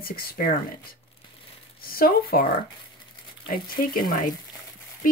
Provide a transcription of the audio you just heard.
Experiment. So far, I've taken my